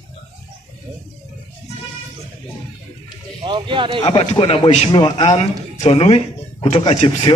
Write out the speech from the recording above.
Hapa tuko na Mheshimiwa Ann Tonui kutoka Chepsio.